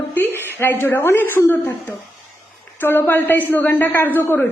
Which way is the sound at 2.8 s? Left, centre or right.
Left.